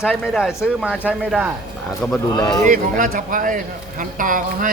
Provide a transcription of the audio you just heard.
ใช้ไม่ได้ ซื้อมาใช้ไม่ได้ ป๋าก็มาดูแลเอง นี่ของราชภัฏหันตาเขาให้